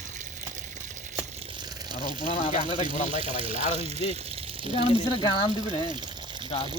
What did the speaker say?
আর অল্প না থাকলে এটা ঘোড়া লাই কাটা গেল। আর হইছে। গান দিবে না।